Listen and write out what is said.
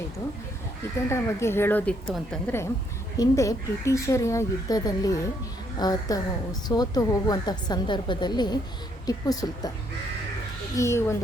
ಇದರ ಬಗ್ಗೆ ಹೇಳೋದಿತ್ತು ಅಂತಂದರೆ, ಹಿಂದೆ ಬ್ರಿಟಿಷರ ಯುದ್ಧದಲ್ಲಿ ಸೋತು ಹೋಗುವಂಥ ಸಂದರ್ಭದಲ್ಲಿ ಟಿಪ್ಪು ಸುಲ್ತಾನ್ ಈ ಒಂದು.